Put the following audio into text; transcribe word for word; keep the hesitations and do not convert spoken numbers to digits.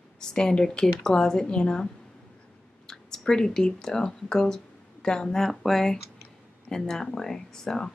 Standard kid closet, you know. It's pretty deep though. It goes down that way and that way, so.